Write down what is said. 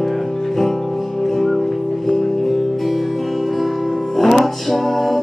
I try.